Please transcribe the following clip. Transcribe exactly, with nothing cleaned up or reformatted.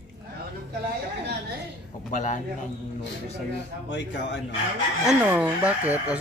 Pagbalaan na yung inorder sa'yo. O ikaw, ano? Ano? Bakit? O,